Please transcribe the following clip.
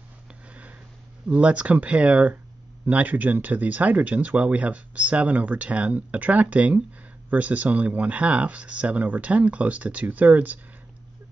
Let's compare nitrogen to these hydrogens. Well, we have 7 over 10 attracting versus only 1/2, 7 over 10, close to 2/3.